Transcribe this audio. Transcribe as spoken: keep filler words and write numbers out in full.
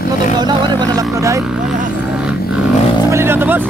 Mo tong na wala ba nalakno dai? Sa pali dito, boss?